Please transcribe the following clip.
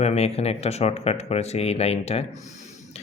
আমি এখানে একটা শর্টকাট করেছি এই লাইনটায়।